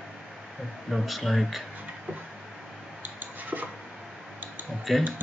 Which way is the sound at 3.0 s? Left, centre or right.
Right.